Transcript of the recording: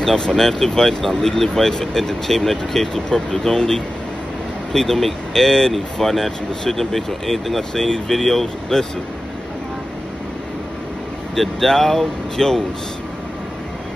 Not financial advice, not legal advice, for entertainment, educational purposes only. Please don't make any financial decision based on anything I say in these videos. Listen, the Dow Jones.